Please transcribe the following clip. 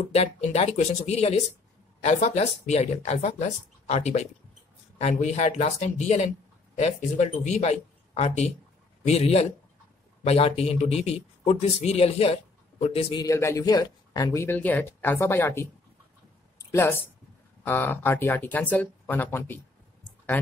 Put that in that equation. So V real is alpha plus V ideal, alpha plus RT by P. And we had last time dln F is equal to V by RT, V real by RT into dP. Put this V real here, put this V real value here, and we will get alpha by RT plus RT RT cancel, 1 upon P. And